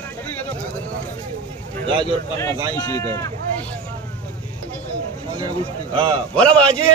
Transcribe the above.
जागेवर 50 80 कर. हा, बोला भाजी.